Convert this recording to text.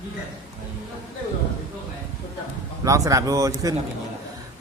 ลองสลับดูจะขึ้น